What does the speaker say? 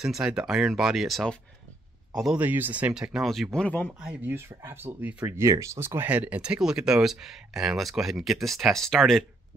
Inside the iron body itself, although they use the same technology, one of them I have used for absolutely for years. Let's go ahead and take a look at those, and let's go ahead and get this test started.